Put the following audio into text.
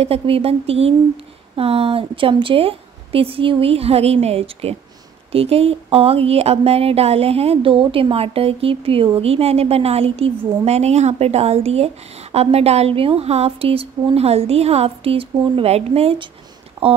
तकरीबन 3 चमचे पिसी हुई हरी मिर्च के, ठीक है। और ये अब मैंने डाले हैं 2 टमाटर की प्योरी मैंने बना ली थी, वो मैंने यहाँ पे डाल दी है। अब मैं डाल रही हूँ ½ टी स्पून हल्दी, ½ टी स्पून रेड मिर्च। और।